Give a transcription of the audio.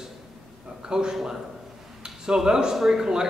coastline. So those three collections.